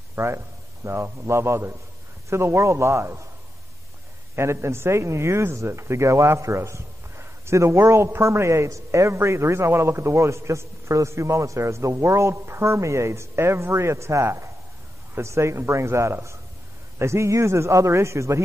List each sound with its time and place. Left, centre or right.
0.1 s a man's voice: right
4.4 s a man's voice: right